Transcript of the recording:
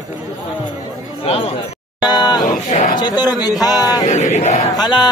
చతుర్విధ ఫల.